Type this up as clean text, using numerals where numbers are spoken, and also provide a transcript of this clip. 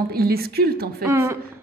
Il les sculpte en fait.